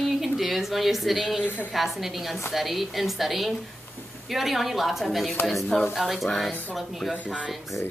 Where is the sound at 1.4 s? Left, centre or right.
Left.